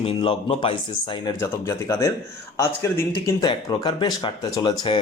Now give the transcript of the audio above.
মীন লগ্ন পাইসিস সাইনের জাতক জাতিকাদের আজকের দিনটি কিন্তু এক প্রকার বেশ কাটতে চলেছে।